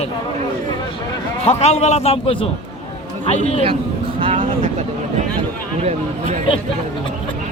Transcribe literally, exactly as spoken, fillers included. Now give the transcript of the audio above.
সকালবেলা দাম কইছো। আইরে। ঘুরে ঘুরে।